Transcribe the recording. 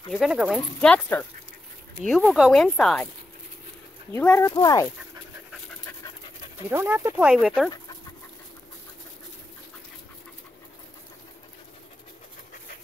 You're going to go in. Dexter, you will go inside. You let her play. You don't have to play with her.